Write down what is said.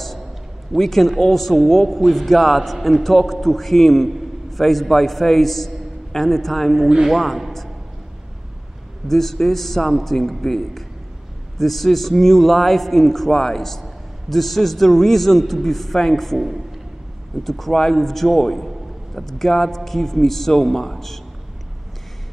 We can also walk with God and talk to Him face by face anytime we want. This is something big. This is new life in Christ. This is the reason to be thankful and to cry with joy that God gave me so much.